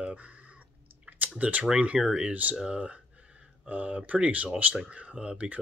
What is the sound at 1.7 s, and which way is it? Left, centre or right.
Speech, centre.